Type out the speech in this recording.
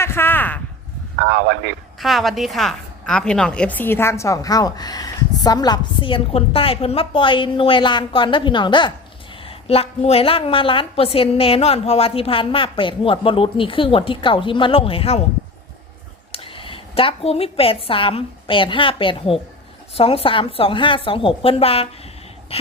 ค่ะ วันดี ค่ะสวัสดีค่ะพี่น้อง FC ทางช่องเฮาสำหรับเซียนคนใต้เพิ่นมาปล่อยหน่วยลางก่อนเด้อพี่น้องเด้อหลักหน่วยล่างมาล้านเปอร์เซ็นต์แน่นอนเพราะว่าที่ผ่านมา8งวดบ่หลุดนี่คืองวดที่เก่าที่มาลงให้เฮาจับคู่มี83 85 86 23 25 26เพิ่นว่า